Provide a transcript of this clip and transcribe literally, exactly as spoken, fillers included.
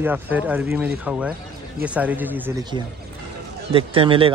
या फिर अरबी में लिखा हुआ है, ये सारी जो चीज़ें लिखी हैं। देखते हैं मिलेगा।